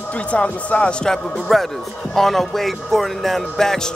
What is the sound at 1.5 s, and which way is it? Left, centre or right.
Speech, centre.